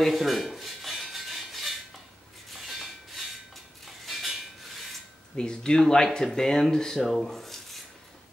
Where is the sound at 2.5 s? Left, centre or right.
Centre.